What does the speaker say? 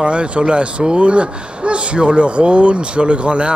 Sur la Saône, sur le Rhône, sur le Grand Lard.